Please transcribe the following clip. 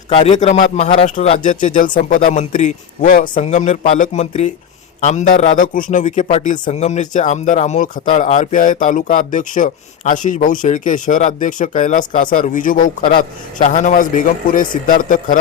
कार्यक्रमात महाराष्ट्र राज्याचे जलसंपदा मंत्री व संगमनेर पालकमंत्री आमदार राधाकृष्ण विखे पाटील, संगमनेरचे आमदार अमोल खताळ, RPI तालुका अध्यक्ष आशिष भाऊ शेळके, शहर अध्यक्ष कैलास कासार, विजूभाऊ खरात, शहानवाज बेगमपुरे, सिद्धार्थ खरात.